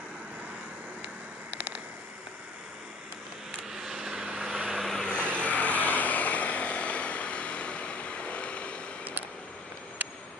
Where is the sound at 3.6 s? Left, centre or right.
Centre.